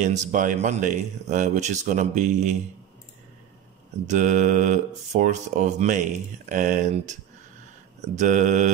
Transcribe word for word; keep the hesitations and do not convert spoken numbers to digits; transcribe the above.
By Monday, uh, which is gonna be the fourth of May, and the